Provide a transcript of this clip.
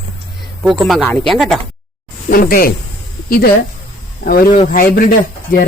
പൂക്കുമ്പം കാണിക്കാം കേട്ടോ. നമുക്കേ ഇത് ഒരു ഹൈബ്രിഡ്.